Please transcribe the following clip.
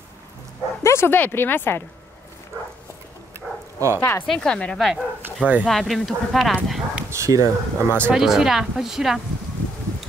Deixa eu ver, prima, é sério. Ó. Tá, sem câmera, vai. Vai. Vai, prima, tô preparada. Tira a máscara. Pode tirar, pode tirar.